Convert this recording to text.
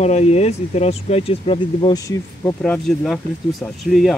Jest i teraz szukajcie sprawiedliwości w poprawdzie dla Chrystusa. Czyli jak?